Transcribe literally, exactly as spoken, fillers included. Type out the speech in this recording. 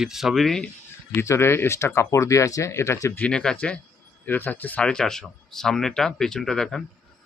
সবই ভিতরে এক্সট্রা কাপড় দিয়ে আছে। এটা হচ্ছে ভিনেক আছে, এটা থাকছে সাড়ে চারশো। সামনেটা পেছনটা দেখেন।